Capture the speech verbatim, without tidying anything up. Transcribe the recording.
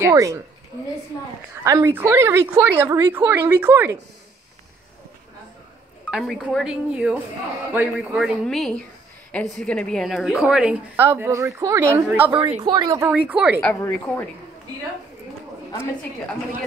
Recording. I'm recording a recording of a recording recording. I'm recording you while you're recording me, and it's gonna be in a recording of a recording of a recording of a recording of a recording. I'm gonna take it. I'm gonna get.